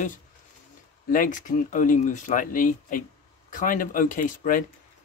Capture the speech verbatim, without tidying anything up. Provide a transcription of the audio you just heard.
Legs can only move slightly. A kind of okay spread.